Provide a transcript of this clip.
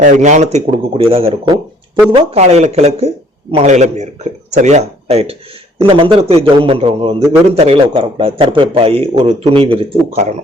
ஞானத்தை கொடுக்கக்கூடியதாக இருக்கும். பொதுவாக காலையில கிழக்கு, மாலையில மேற்கு. சரியா? ரைட். இந்த மந்திரத்தை ஜெபம் பண்றவங்க வந்து வெறும் தரையில உட்காரக்கூடாது. தற்பை பாய் ஒரு துணி விரித்து உட்காரணும்.